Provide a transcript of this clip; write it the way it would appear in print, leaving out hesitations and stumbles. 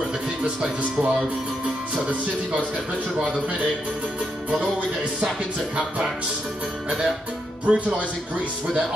To keep the status quo, so the city blokes get richer by the minute, while all we get is sackings and cutbacks, and they're brutalising Greece with their